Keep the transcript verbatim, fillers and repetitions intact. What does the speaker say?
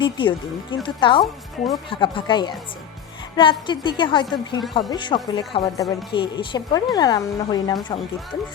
দ্বিতীয় দিন, কিন্তু তাও পুরো ফাঁকা ফাঁকাই আছে। রাত্রির দিকে হয়তো ভিড় হবে, সকলে খাবার দাবার খেয়ে এসে পড়ে রাম হরিনাম সংকীর্তন।